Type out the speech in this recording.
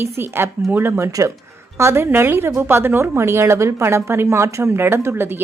App மூலம் என்றும் அது நள்ளிரவு 11 மணியளவில் பண பரிமாற்றம் நடந்துள்ளது.